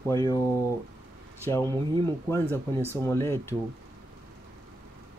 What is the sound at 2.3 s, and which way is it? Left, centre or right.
Speech, centre.